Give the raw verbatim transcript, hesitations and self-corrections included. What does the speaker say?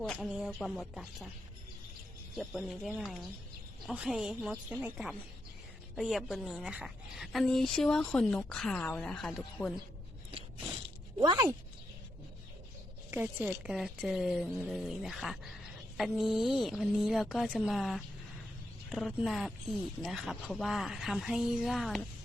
อันนี้เรากลัวมดกัดจ้ะ เหยียบบนนี้ได้ไหมโอเคมดจะไม่กัด เราเหยียบบนนี้นะคะ อันนี้ชื่อว่าขนนกขาวนะคะ ทุกคน ว้าย กระเจิดกระเจิงเลยนะคะ อันนี้วันนี้เราก็จะมา รดน้ำอีกนะคะ เพราะว่าทำให้ราก